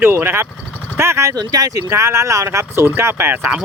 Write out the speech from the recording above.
ดูนะครับ ถ้าใครสนใจสินค้าร้านเรานะครับ 098 3